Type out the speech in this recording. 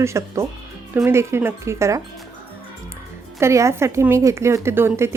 शकतो. तुम्ही देखील नक्की करा. तर यासाठी मी घेतले होते 2 ते 3.